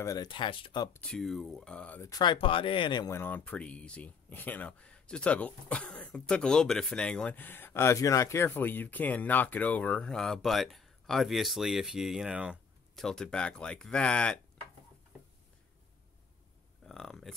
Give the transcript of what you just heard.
Have it attached up to the tripod, and it went on pretty easy. You know, just took a little bit of finagling. If you're not careful, you can knock it over. But obviously, if you tilt it back like that, it's